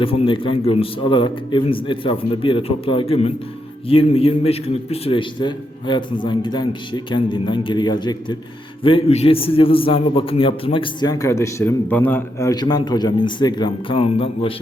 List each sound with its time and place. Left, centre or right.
0.0 s a man's voice: left